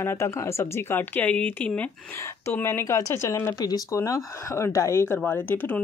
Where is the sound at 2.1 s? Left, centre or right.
Left.